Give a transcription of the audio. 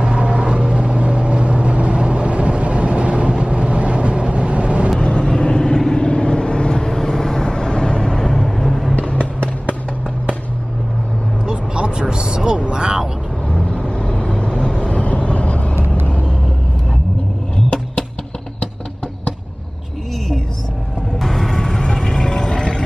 Those pops are so loud. Jeez.